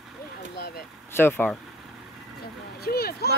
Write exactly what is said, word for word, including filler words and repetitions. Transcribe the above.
I love it. So far.